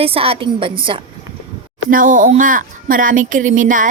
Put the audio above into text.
Sa ating bansa. Na oo nga, maraming kriminal.